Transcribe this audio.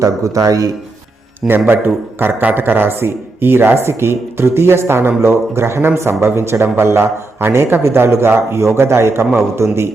తగ్గుతాయి. నెంబర్ 2 కర్కాటక రాశి. ఈ రాశికి తృతీయ స్థానంలో గ్రహణం సంభవించడం వల్ల అనేక విధాలుగా యోగదాయకం అవుతుంది.